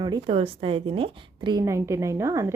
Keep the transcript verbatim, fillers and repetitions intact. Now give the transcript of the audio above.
ನೋಡಿ, ತೋರಿಸ್ತಾ ಇದ್ದೀನಿ. Three ninety nine ಅಂದರೆ.